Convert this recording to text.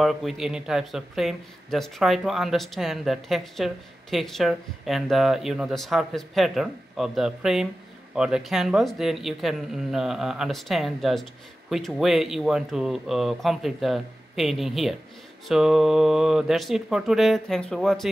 Work with any types of frame, just try to understand the texture and the the surface pattern of the frame or the canvas. Then you can understand just which way you want to complete the painting here. So that's it for today. Thanks for watching.